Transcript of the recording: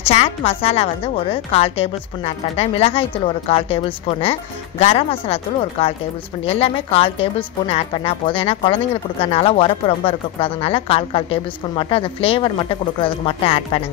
Chat masala வந்து ஒரு 1/4 table spoon add பண்ணுறேன். மிளகாய்த்தூள் ஒரு 1/4 டேபிள் ஸ்பூனு, கரம் மசாலா தூள் ஒரு 1/4 டேபிள் ஸ்பூன். எல்லாமே 1/4 table spoon add பண்ணால் போதும். ஏன்னா குழந்தைங்களுக்கு கொடுக்கறனால உரப்பு ரொம்ப இருக்கக்கூடாதுனால 1/4 டேபிள் ஸ்பூன் மட்டும் அந்த ஃப்ளேவர் மட்டும் கொடுக்குறதுக்கு மட்டும் ஆட் பண்ணுங்கள்.